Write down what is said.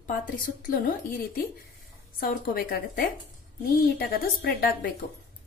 ಪಾತ್ರೆ ಸುತ್ತಲೂ ಈ ರೀತಿ ಸವರ್ಕೋಬೇಕಾಗತ್ತೆ. ನೀಟಾಗಿ ಅದು ಸ್ಪ್ರೆಡ್ ಆಗಬೇಕು.